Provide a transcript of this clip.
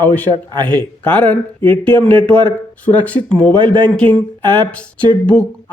आवश्यक आहे, कारण ATM network, सुरक्षित mobile banking apps, chequebook.